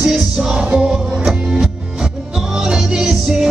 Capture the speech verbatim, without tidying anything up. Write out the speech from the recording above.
This all for? When all of this is.